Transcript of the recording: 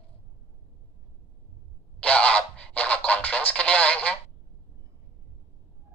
क्या आप यहाँ कॉन्फ्रेंस के लिए आए हैं?